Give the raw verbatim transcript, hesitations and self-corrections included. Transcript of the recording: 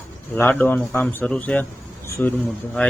લાડવાનું કામ શરૂ છે. સુરમું.